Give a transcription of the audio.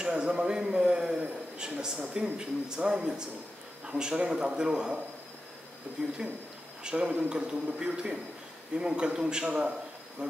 שהזמרים של הסרטים של מצרים יצרו. אנחנו שרים את עבד אל-והאב בפיוטים, אנחנו שרים את אום כולתום בפיוטים. אם אום כולתום שרה.